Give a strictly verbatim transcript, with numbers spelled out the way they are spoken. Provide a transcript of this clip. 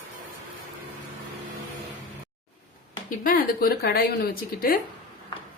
இப்போ அதுக்கு ஒரு கடாய் ஒன்று வச்சுக்கிட்டு.